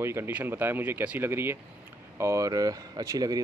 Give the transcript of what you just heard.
कोई कंडीशन बताएं मुझे कैसी लग रही है और अच्छी लग रही है।